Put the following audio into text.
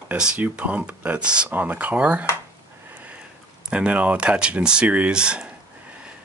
SU pump that's on the car. And then I'll attach it in series.